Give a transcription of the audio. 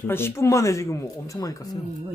한 10분 만에 지금 엄청 많이 깠어요.